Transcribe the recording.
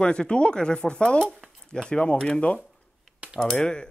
Con este tubo que es reforzado y así vamos viendo, a ver.